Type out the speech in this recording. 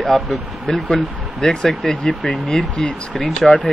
आप लोग बिल्कुल देख सकते हैं, ये पेयोनीर की स्क्रीनशॉट है।